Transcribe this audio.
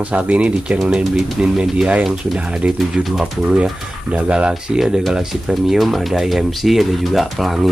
Saat ini di channel Ninmedia yang sudah HD 720 ya. Ada Galaxy, ada Galaxy Premium, ada IMC, ada juga Pelangi.